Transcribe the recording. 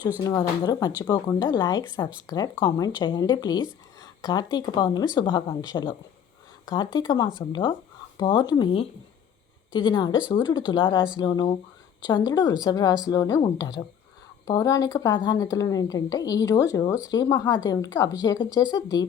చూసిన వారందరూ మర్చిపోకుండా like, subscribe, comment చేయండి ప్లీజ్. కార్తీక పౌర్ణమి శుభాకాంక్షలు. కార్తీక మాసంలో పౌర్ణమి తిథి నాడు సూర్యుడు తులారాశిలోను చంద్రుడు వృషభ రాశిలోనే ఉంటారు. పౌరాణిక ప్రాధాన్యతలు ఏంటంటే ఈరోజు శ్రీ మహాదేవునికి అభిషేకం చేసి.